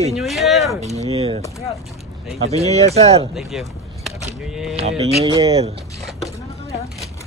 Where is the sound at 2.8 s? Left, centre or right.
Right.